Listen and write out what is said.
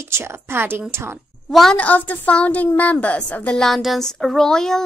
Picture, Paddington. One of the founding members of the London's Royal